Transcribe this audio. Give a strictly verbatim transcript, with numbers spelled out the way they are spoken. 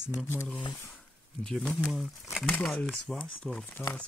Nochmal drauf. Und hier nochmal. Überall ist was drauf. Da ist